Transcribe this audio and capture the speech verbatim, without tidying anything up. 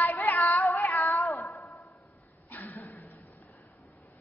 ไม่เอา ไม่เอา